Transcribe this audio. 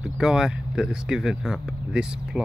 The guy that has given up this plot.